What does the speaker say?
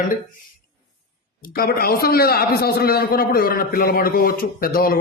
కాబట్టి అవసరం లేదు, ఆఫీస్ అవసరం లేదు అనుకున్నప్పుడు ఎవరైనా పిల్లలు పడుకోవచ్చు, పెద్దవాళ్ళు.